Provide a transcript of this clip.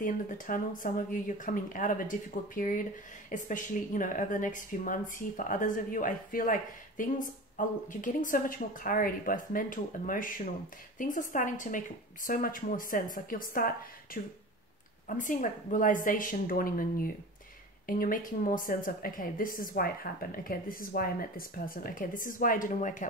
The end of the tunnel. Some of you, you're coming out of a difficult period, especially, you know, over the next few months here. For others of you, I feel like you're getting so much more clarity, both mental, emotional. Things are starting to make so much more sense. Like you'll start to, I'm seeing like realization dawning on you, and you're making more sense of, okay, this is why it happened. Okay, this is why I met this person. Okay, this is why it didn't work out.